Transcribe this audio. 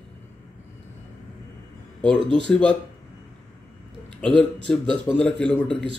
और दूसरी बात, अगर सिर्फ 10-15 किलोमीटर किसी